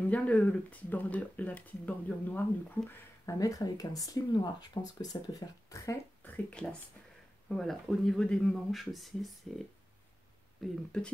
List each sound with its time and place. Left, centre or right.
0.0 s speech: centre
3.3 s speech: left
6.2 s speech: centre
7.4 s speech: centre
10.6 s speech: centre